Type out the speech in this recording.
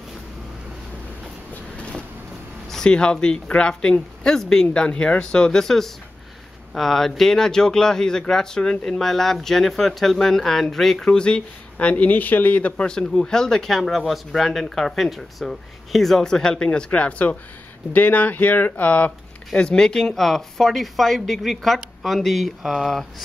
See how the grafting is being done here. So this is Dana Jokla, he's a grad student in my lab, Jennifer Tillman and Ray Cruzy. And initially the person who held the camera was Brandon Carpenter. So he's also helping us graft. So Dana here is making a 45-degree cut on the